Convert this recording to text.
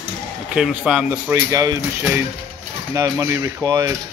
And Kim's found the free go machine. No money required.